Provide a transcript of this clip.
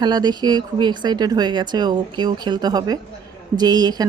খেলা দেখে খুবই এক্সাইটেড হয়ে গেছে, ওকেও খেলতে হবে। যেই এখানে।